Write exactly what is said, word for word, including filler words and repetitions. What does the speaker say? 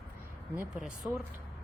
Не пересорт.